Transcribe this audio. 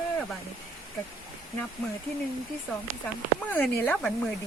อบาดนี้ก็นับมื้อที่หนึ่ง ที่สอง ที่สาม มื้อนี้แล้วมันมื้อด